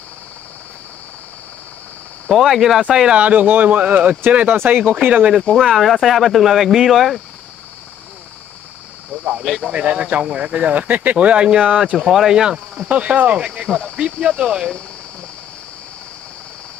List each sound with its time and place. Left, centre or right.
2.2 s speech: centre
2.8 s speech: centre
3.2 s speech: right
4.5 s speech: right
5.0 s speech: right
5.4 s speech: centre
9.4 s speech: centre
9.7 s speech: right
12.7 s speech: right